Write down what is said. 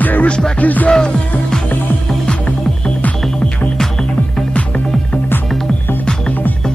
Respect is due.